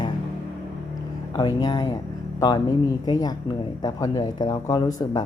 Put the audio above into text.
เอาง่ายๆอ่ะตอนไม่มีก็อยากเหนื่อย แต่พอเหนื่อยกันแล้วก็รู้สึกแบบ